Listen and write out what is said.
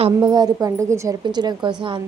అమ్మవారి పండుగ జరిపించడం కోసం.